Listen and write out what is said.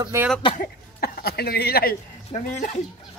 Hirap na hirap na. Namilay. Namilay.